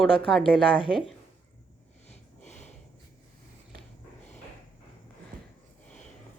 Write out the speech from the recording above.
थोडं काढलेलं आहे.